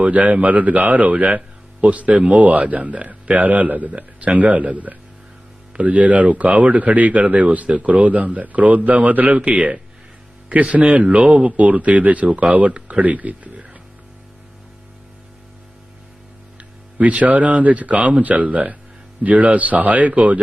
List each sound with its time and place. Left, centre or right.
0.0 s speech: right
17.0 s speech: right